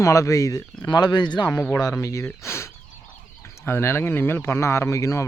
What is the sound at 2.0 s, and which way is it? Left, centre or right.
Speech, left.